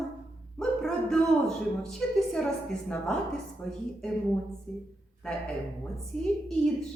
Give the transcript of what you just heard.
Ми продовжуємо вчитися розпізнавати свої емоції та емоції інших.